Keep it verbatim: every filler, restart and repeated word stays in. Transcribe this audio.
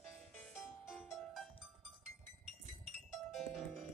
(no speech)